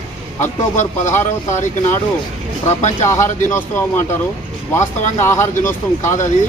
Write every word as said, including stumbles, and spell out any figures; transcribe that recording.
October పదహారవ తారీఖు నాడు ప్రపంచ ఆహార దినోత్సవం అంటారు. వాస్తవంగా ఆహార దినోత్సవం కాదు అది.